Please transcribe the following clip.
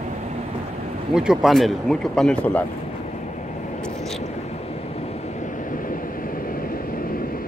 Mucho panel solar.